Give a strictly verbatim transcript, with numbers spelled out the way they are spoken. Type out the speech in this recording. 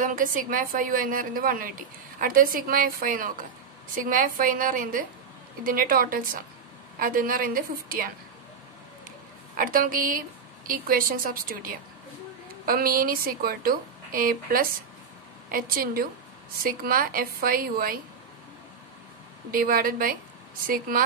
നമുക്ക് sigma F I U I എന്ന് പറയുന്നത് വൺ കിട്ടി. അടുത്തത് sigma F I നോക്കാം. Sigma F I എന്ന് പറയുന്നത് ഇതിന്റെ ടോട്ടൽ സം, അതെന്ന് പറയുന്നത് ഫിഫ്റ്റി ആണ്. അടുത്ത നമുക്ക് ഈ ഈക്വേഷൻ സബ്സ്റ്റിറ്റ്യൂട്ട് ചെയ്യാം. അപ്പോൾ mean is equal to A plus H into sigma F I U I divided by sigma.